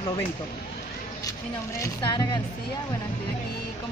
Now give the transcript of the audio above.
Barlovento. Mi nombre es Sara García, bueno, estoy aquí con